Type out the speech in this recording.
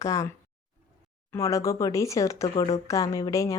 മുളക് പൊടി ചേർത്ത് കൊടുക്കാം. ഇവിടെ ഞാൻ